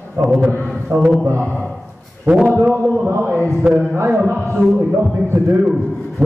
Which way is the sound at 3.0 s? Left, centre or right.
Right.